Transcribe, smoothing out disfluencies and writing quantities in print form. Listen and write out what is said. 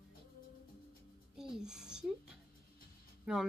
Et ici. Mais en